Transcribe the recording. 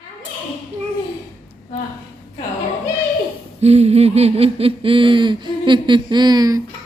เขา